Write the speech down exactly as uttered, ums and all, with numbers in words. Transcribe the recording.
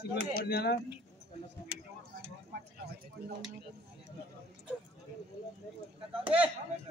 पर्ने होला।